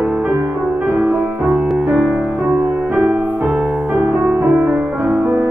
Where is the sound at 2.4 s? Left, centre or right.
Right.